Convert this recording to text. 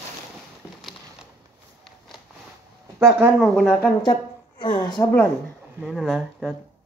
Kita akan menggunakan cat sablon. Ini adalah cat.